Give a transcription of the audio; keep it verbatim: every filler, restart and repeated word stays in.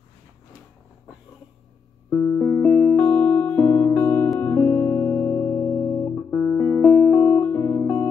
(no speech)